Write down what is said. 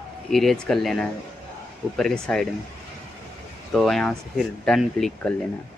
Erase कर लेना है ऊपर के साइड में। तो यहाँ से फिर डन क्लिक कर लेना है।